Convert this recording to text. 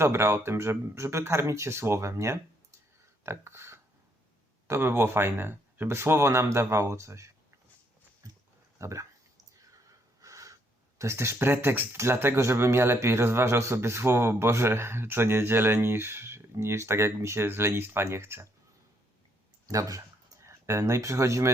Dobra o tym, żeby karmić się słowem, nie? Tak, to by było fajne, żeby słowo nam dawało coś. Dobra. To jest też pretekst dlatego, żebym ja lepiej rozważał sobie Słowo Boże co niedzielę niż tak jak mi się z lenistwa nie chce. Dobrze. No i przechodzimy.